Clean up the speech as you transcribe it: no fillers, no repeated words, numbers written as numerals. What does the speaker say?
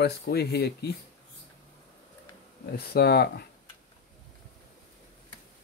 Parece que eu errei aqui. Essa.